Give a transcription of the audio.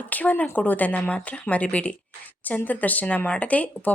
ಅರ್ಘ್ಯವನ್ನು ಕೊಡುವುದನ್ನು ಮಾತ್ರ ಮರಿಬೇಡಿ. ಚಂದ್ರ ದರ್ಶನ ಮಾಡದೆ.